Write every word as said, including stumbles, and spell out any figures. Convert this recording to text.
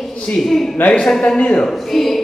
Sí. ¿Lo habéis entendido? Sí.